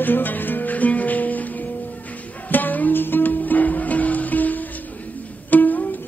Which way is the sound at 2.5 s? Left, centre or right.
Left.